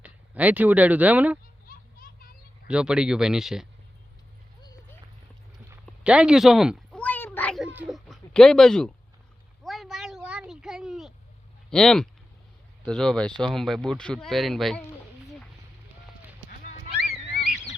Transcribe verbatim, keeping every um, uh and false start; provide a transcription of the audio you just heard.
અહીંથી ઉડાડ્યું હતું એમ ને? જો પડી ગયું ભાઈ નીચે. ક્યાં ગયું સોહમ? કઈ બાજુ? એમ તો જો ભાઈ સોહમભાઈ બૂટ શૂટ પહેરીને ભાઈ.